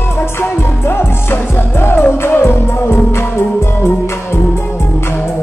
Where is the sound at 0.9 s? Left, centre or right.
Left.